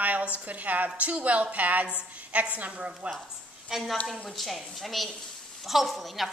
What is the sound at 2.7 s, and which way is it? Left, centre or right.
Speech, right.